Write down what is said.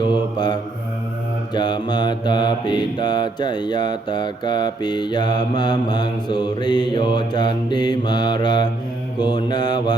upakārā ca mātā pitā ca ñātakā piyā mamaṃ suriyo candimā rājā guṇavantā